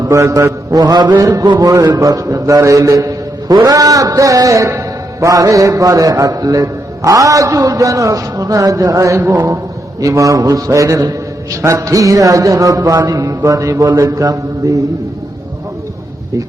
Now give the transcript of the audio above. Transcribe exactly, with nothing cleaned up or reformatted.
ওহাবের কবরের পাশে দাঁড়াইলে, ফোরাতের পারে পারে হাঁটলে আজও যেন শোনা যায় গো, ইমাম হুসাইনের সাথীরা যেন পানি পানি বলে কান্দি।